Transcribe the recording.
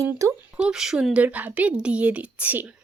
কিন্তু খুব সুন্দরভাবে দিয়ে দিচ্ছি।